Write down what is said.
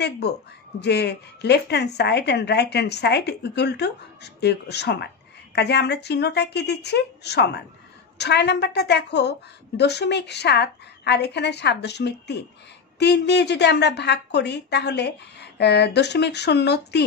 দেখব যে left hand side and right hand side equal to সমান, কাজে আমরা চিহ্নটা কি দিচ্ছি? সমান। 6 নাম্বারটা দেখো, 0.7 আর এখানে 7.3, 3 দিয়ে যদি আমরা ভাগ করি তাহলে 0.03।